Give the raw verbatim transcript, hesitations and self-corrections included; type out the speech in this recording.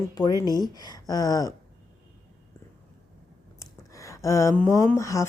পড়ে নেই। মম।